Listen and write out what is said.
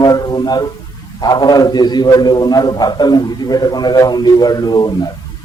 వాళ్ళు ఉన్నారు, కాపురాలు చేసే వాళ్ళు ఉన్నారు, భర్తలను విడిచిపెట్టకుండా ఉండేవాళ్ళు ఉన్నారు.